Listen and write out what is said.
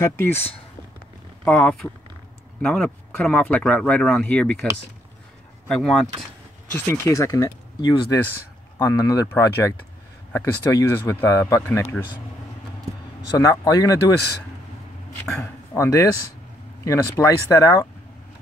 Cut these off. Now I'm going to cut them off like right around here because I want, just in case I can use this on another project, I can still use this with butt connectors. So now all you're going to do is on this, you're going to splice that out.